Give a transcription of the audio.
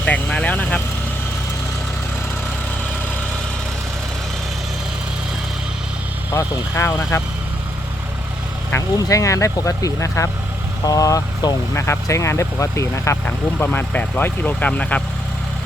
แต่งมาแล้วนะครับ พอส่งข้าวนะครับ ถังอุ้มใช้งานได้ปกตินะครับ พอส่งนะครับใช้งานได้ปกตินะครับ ถังอุ้มประมาณ 800 กิโลกรัมนะครับ